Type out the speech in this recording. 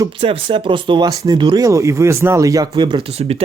Щоб це все просто вас не дурило і ви знали, як вибрати собі.